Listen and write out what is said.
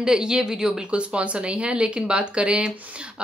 ये वीडियो बिल्कुल स्पॉन्सर नहीं है, लेकिन बात करें।